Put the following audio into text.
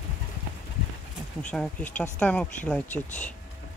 Musiał jakiś czas temu przylecieć.